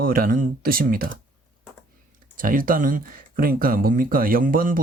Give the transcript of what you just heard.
라는 뜻입니다. 자, 일단은 그러니까 뭡니까? 0번.